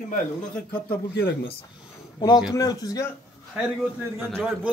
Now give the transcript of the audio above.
Mayli, unaqa katta pul kerak emas. 16 million 300 ga xayrga o'tiladigan joy.